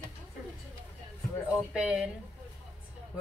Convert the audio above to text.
We're open.